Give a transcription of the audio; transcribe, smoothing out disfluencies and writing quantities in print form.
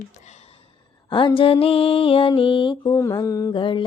ఆంజనేయ నీకు మంగళం.